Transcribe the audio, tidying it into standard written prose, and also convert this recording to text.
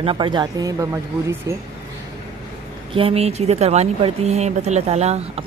करना पड़ जाते हैं मजबूरी से कि हमें ये चीज़ें करवानी पड़ती हैं। बस अल्लाह ताला।